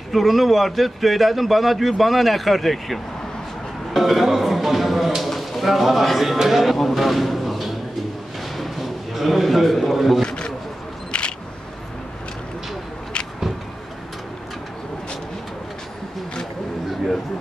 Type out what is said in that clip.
Sorunu vardı. Söyledim bana diyor bana ne kardeşim.